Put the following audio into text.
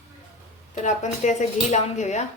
तर आपण ते असं घी लावून घेऊया.